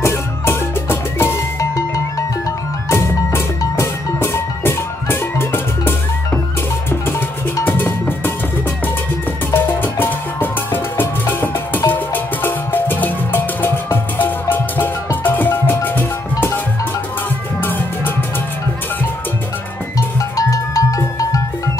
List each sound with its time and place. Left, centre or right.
0.0 s music: left
2.9 s music: left
7.6 s cowbell: left
9.5 s music: left
17.6 s music: left
20.0 s music: left